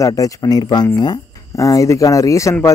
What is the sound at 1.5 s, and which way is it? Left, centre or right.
Speech, left.